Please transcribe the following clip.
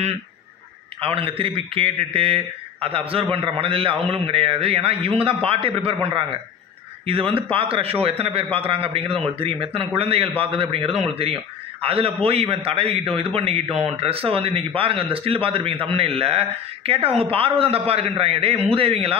அவனுங்க திருப்பி கேட்டுட்டு அதை அப்சர்வ் பண்ணுற மனநிலை அவங்களும் கிடையாது. ஏன்னா இவங்க தான் பாட்டே ப்ரிப்பேர் பண்ணுறாங்க. இது வந்து பார்க்குற ஷோ எத்தனை பேர் பார்க்குறாங்க அப்படிங்கிறது உங்களுக்கு தெரியும், எத்தனை குழந்தைகள் பார்க்குது அப்படிங்கிறது உங்களுக்கு தெரியும். அதில் போய் இவன் தடவிக்கிட்டோம் இது பண்ணிக்கிட்டோம் ட்ரெஸ்ஸை வந்து இன்றைக்கி பாருங்கள், இந்த ஸ்டில் பார்த்துருப்பீங்க தமிழ்ல, கேட்டால் அவங்க பார்வை தான் தப்பாக இருக்குன்றாங்க. டே மூதேவிங்களா.